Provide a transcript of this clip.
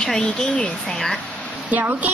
序已經完成啦。有機。